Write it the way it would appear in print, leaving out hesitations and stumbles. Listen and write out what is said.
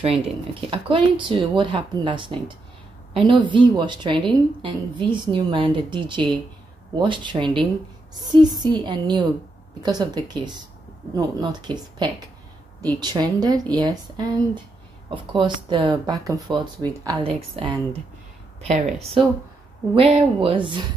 Trending. Okay, according to what happened last night, I know V was trending and V's new man, the DJ, was trending. CeeC and Neo, because of the case, no, not case, Peck, they trended, yes, and of course the back and forth with Alex and Perez. So where was